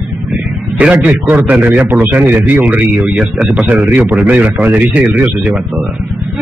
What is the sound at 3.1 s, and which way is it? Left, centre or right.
Speech, centre.